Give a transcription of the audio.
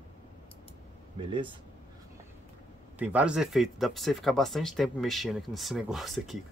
Beleza? Tem vários efeitos, dá pra você ficar bastante tempo mexendo aqui nesse negócio aqui, cara.